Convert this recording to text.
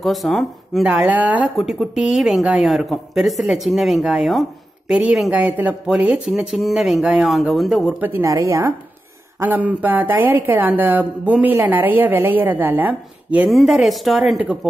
கோசம் இந்த அழகாக குட்டி குட்டி வெங்காயம் இருக்கும். பெருசுல சின்ன வெங்காயம், பெரிய வெங்காயத்துல போலயே சின்ன சின்ன வெங்காயம் அங்க வந்து உற்பத்தி நிறையா அங்க தயாரிக்கிற அந்த பூமியில நிறைய விளையறதால எந்த ரெஸ்டாரண்ட்டுக்கு.